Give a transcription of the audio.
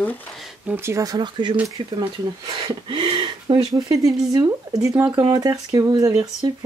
Dont il va falloir que je m'occupe maintenant. Donc je vous fais des bisous. Dites-moi en commentaire ce que vous avez reçu.